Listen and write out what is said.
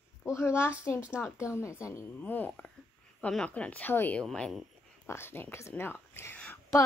Well, her last name's not Gomez anymore. Well, I'm not going to tell you my last name because I'm not. But